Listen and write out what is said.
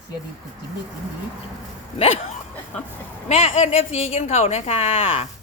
เสียดีก็กินดีกินดี แม่เอิ้น FC กินข้าวนะคะ